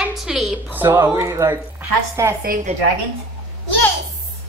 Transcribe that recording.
Gently pour. So are we like hashtag save the dragons? Yes.